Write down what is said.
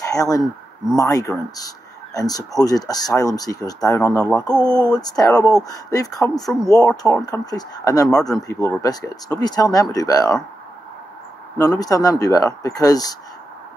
Telling migrants and supposed asylum seekers down on their luck, oh, it's terrible, they've come from war-torn countries, and they're murdering people over biscuits. Nobody's telling them to do better. No, nobody's telling them to do better, because